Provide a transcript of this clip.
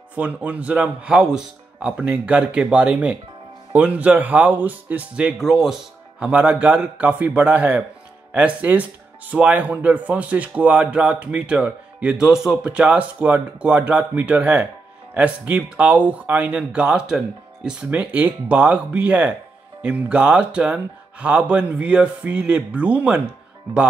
Von unserem Haus, अपने घर के बारे में। Unser Haus ist sehr groß, हमारा घर काफ़ी बड़ा है। Es ist 250 Quadratmeter, ये 250 Quadratmeter है। Es gibt auch einen Garten, इसमें एक बाग भी है। Im Garten haben wir viele Blumen,